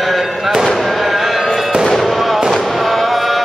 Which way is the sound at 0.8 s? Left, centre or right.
Centre.